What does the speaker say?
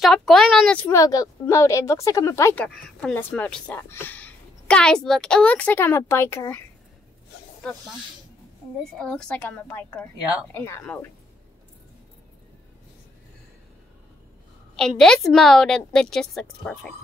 Stop going on this mode. It looks like I'm a biker from this mode. So, guys, look. It looks like I'm a biker. Look, Mom. In this, it looks like I'm a biker. Yeah. In that mode. In this mode, it just looks perfect.